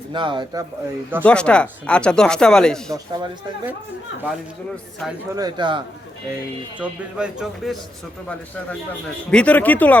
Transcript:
না, এটা এই 10টা। আচ্ছা, 10টা বালিশ। 10টা বালিশ থাকবে। বালিশগুলোর সাইজ হলো এটা এই 24 বাই 24। ছোট বালিশটা থাকবে আপনার ভিতরে কি তোলা?